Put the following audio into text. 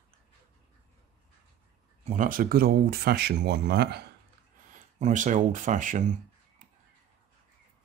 Well, that's a good old-fashioned one, that. When I say old-fashioned,